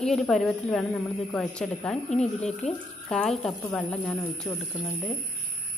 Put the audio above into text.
ഈ ഒരു പരുവത്തിൽ വേണം നമ്മളിത് കുഴച്ചെടുക്കാൻ. ഇനി ഇതിലേക്ക് 1/4 കപ്പ് വെള്ളം ഞാൻ ഒഴിച്ചു കൊടുക്കുന്നുണ്ട്.